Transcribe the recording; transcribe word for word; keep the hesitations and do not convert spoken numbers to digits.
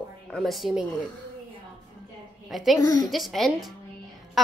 I'm assuming it. I think, did this end?